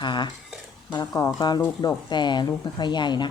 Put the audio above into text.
มะละกอก็ลูกดกแต่ลูกไม่ค่อยใหญ่นะ